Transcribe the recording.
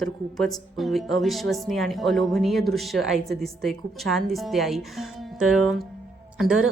तर खूपच अविश्वसनीय आणि अलोभनीय दृश्य आईचं दिसतंय. खूप छान दिसते आई. तर दर.